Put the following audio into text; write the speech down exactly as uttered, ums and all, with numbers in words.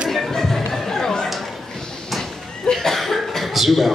Zoom out.